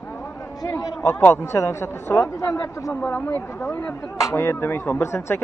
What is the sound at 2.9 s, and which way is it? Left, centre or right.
Speech, centre.